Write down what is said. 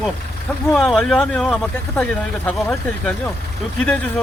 상품화 완료하면 아마 깨끗하게 저희가 작업할 테니까요. 기대해 주셔서.